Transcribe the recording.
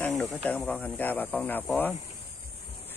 Ăn được hết trơn bà con. Thành ra bà con nào có.